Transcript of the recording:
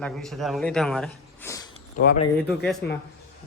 1,20,000 લીધા અમારે. તો આપણે લીધું કેશમાં.